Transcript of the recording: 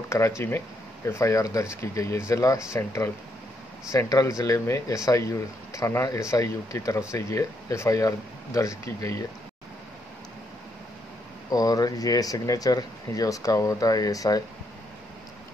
कराची में FIR दर्ज की गई है। ज़िला सेंट्रल ज़िले में SIU थाना SIU की तरफ से ये FIR दर्ज की गई है। और ये सिग्नेचर, ये उसका ओहदा ASI।